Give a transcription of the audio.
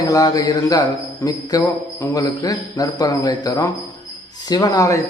இருந்தால் மிகவும் உங்களுக்கு நற்பலன்களை தரும். சிவனாலய.